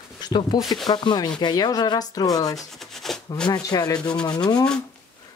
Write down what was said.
Что пуфик как новенький. А я уже расстроилась. Вначале думаю, ну...